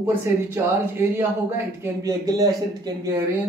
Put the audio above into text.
ऊपर से recharge area होगा, it can be a glacier, it can be a rain।